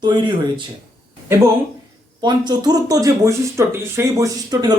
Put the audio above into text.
তৈরি হয়েছে। এবং চতুর্থ যে বৈশিষ্ট্যটি, সেই বৈশিষ্ট্যটি হল।